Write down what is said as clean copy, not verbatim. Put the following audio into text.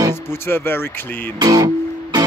His boots were very clean.